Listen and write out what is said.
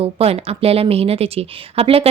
पण आपल्याला मेहनतीची, आपल्या.